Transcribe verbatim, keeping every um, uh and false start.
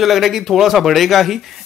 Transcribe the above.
लग रहा है कि थोड़ा सा बढ़ेगा ही।